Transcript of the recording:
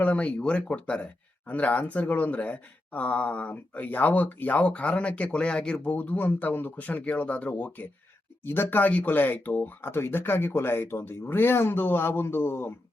ಇವರೇ ಕೊಡ್ತಾರೆ. ಅಂದ್ರೆ ಆನ್ಸರ್ಗಳು ಅಂದ್ರೆ ಯಾವ ಯಾವ ಕಾರಣಕ್ಕೆ ಕೊಲೆ ಆಗಿರ್ಬಹುದು ಅಂತ ಒಂದು ಕ್ವಶನ್ ಕೇಳೋದಾದ್ರೆ ಓಕೆ, ಇದಕ್ಕಾಗಿ ಕೊಲೆ ಆಯ್ತು ಅಥವಾ ಇದಕ್ಕಾಗಿ ಕೊಲೆ ಆಯ್ತು ಅಂತ ಇವರೇ ಒಂದು ಆ ಒಂದು.